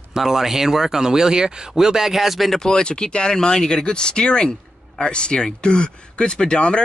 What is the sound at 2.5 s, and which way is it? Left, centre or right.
Speech, centre.